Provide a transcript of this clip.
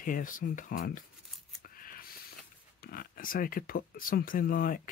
Here sometimes. So you could put something like